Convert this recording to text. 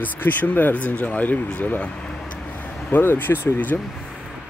Kışın da Erzincan ayrı bir güzel ha. Bu arada bir şey söyleyeceğim.